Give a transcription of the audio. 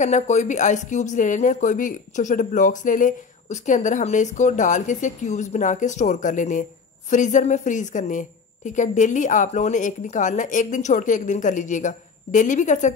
करना, कोई भी आइस क्यूब्स ले लेने, कोई भी छोटे छोटे ब्लॉक्स ले ले, उसके अंदर हमने इसको डाल के इसके क्यूब्स बना के स्टोर कर लेने हैं, फ्रीज़र में फ्रीज़ करने हैं, ठीक है। डेली आप लोगों ने एक निकालना है, एक दिन छोड़ के एक दिन कर लीजिएगा, डेली भी कर सकते।